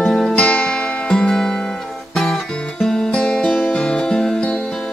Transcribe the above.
(no speech)